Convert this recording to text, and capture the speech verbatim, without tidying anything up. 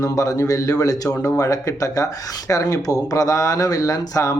പറഞ്ഞ് വെല്ലുവിളിച്ചുകൊണ്ടും വഴക്കിട്ടൊക്കെ ഇറങ്ങിപ്പോവും. പ്രധാന villain Sam.